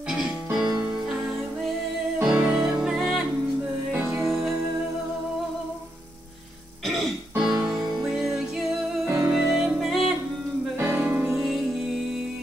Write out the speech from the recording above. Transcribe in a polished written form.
I will remember you. Will you remember me?